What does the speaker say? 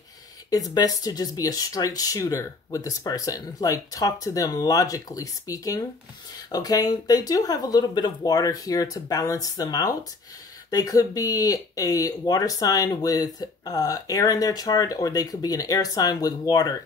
It's best to just be a straight shooter with this person. Like, talk to them logically speaking. Okay, they do have a little bit of water here to balance them out. They could be a water sign with air in their chart, or they could be an air sign with water.